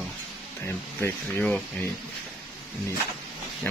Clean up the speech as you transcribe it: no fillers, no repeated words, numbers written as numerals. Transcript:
Tempe kriuk ini. Ini.